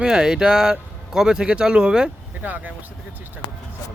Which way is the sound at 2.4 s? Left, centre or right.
Right.